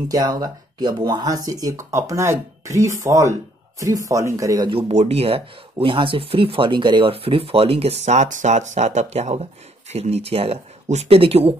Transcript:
क्या होगा कि अब वहां से एक अपना एक फ्री फॉलिंग करेगा। जो बॉडी है वो यहाँ से फ्री फॉलिंग करेगा और फ्री फॉलिंग के साथ साथ साथ अब क्या होगा, फिर नीचे आएगा। उस पर देखिए वो।